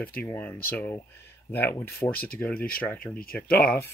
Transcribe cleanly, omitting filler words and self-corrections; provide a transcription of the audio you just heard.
51. So that would force it to go to the extractor and be kicked off.